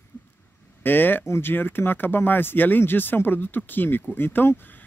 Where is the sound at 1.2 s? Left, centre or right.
Left.